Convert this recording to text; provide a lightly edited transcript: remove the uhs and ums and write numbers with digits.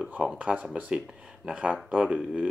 ของค่าสัมประสิทธิ์นะครับ ก็หรือ